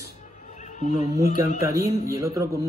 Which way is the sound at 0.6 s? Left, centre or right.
Left.